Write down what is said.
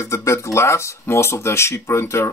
The bed glass, most of the cheap printer